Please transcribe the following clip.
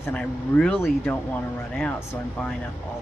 And I really don't want to run out, so I'm buying up all